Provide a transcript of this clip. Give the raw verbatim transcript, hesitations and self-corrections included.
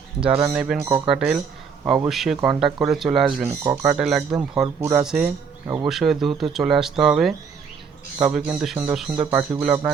যারা নেবেন ককাটেল অবশ্যই কন্ট্যাক্ট করে চলে আসবেন। ককাটেল একদম ভরপুর আছে, অবশ্যই দ্রুত চলে আসতে হবে, তবে কিন্তু সুন্দর সুন্দর পাখিগুলো আপনার।